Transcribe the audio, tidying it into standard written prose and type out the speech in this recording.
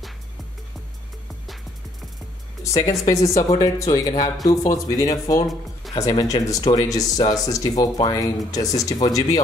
Second space is supported, so you can have two phones within a phone. As I mentioned, the storage is 64 GB.